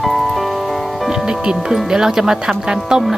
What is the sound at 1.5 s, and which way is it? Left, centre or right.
Speech, centre.